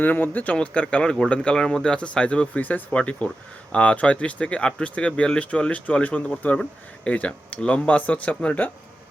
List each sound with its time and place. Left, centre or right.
0.0 s speech: left; by 2.5 s centre
2.6 s speech: left